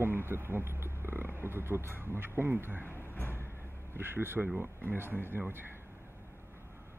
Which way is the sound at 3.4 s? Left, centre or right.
Right.